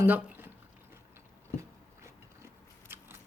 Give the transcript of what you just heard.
ดอก